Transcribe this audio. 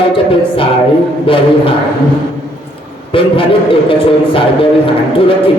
เราจะเป็นสายบริหาร เป็นพาณิชย์เอกชนสายบริหารธุรกิจ